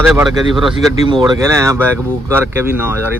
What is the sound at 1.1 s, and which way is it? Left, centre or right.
Speech, centre.